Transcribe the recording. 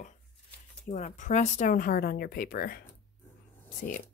You want to press down hard on your paper. See,